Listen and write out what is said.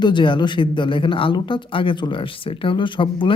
যে আলু সিদ্ধ আলু, এখানে আলুটা আগে চলে আসছে। এটা হলো সবগুলো।